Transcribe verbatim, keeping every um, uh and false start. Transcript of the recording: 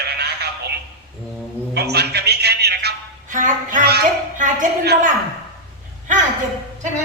ารณาครับผม อืม ความฝันก็มีแค่นี้นะครับ หาหาเจ็ดหาเจ็ดเป็นบ่ล่าง ห้าเจ็ดใช่ไหม